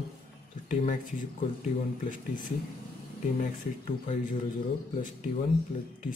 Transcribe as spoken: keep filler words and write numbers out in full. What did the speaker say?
So T max is equal to T one plus T C. T max is two five zero zero plus T one plus T.